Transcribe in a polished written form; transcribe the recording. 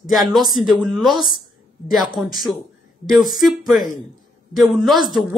They are losing, they will lose their control. They will feel pain. They will lose the.